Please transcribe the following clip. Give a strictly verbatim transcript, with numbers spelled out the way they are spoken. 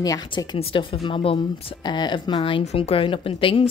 The attic and stuff of my mum's, uh, of mine from growing up and things.